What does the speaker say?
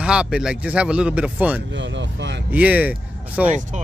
Hop it, like just have a little bit of fun. A little fun. Yeah. So.